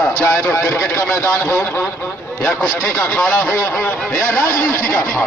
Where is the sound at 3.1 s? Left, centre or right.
Left.